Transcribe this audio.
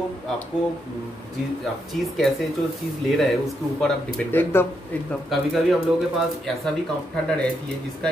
आपको आप चीज कैसे जो चीज ले रहे हैं उसके ऊपर आप डिपेंड करते हैं। एकदम एकदम। कभी कभी हम लोगों के पास ऐसा भी कम ठंडा रहती है जिसका।